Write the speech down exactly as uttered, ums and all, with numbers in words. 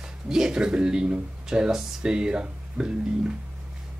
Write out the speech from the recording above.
Dietro è bellino, c'è la sfera, bellino.